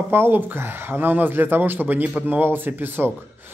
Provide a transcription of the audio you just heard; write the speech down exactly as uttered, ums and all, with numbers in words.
Опалубка, она у нас для того, чтобы не подмывался песок.